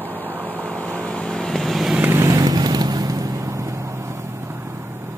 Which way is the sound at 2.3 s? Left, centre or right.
Right.